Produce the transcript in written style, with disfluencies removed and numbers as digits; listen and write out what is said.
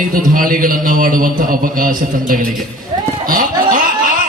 ದಾಳಿಗಳನ್ನ ಮಾಡುವಂತ ಅವಕಾಶ ತಂಡಗಳಿಗೆ. ಆ, ಆ, ಆ.